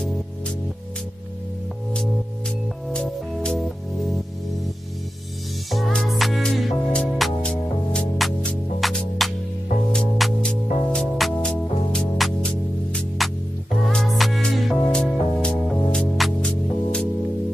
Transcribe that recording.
(no speech)